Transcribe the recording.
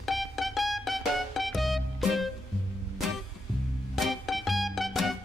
(no speech)